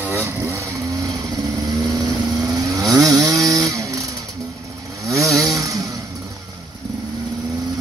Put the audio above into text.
(no speech)